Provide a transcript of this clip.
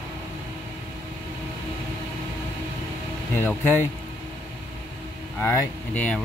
Hit OK. Alright, and then